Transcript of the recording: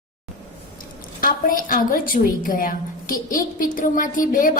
આપણે આગળ જોઈ ગયા કે એક પિતૃમાંથી બે.